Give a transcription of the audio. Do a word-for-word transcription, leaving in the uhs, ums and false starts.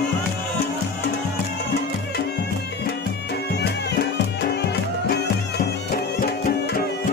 (no speech)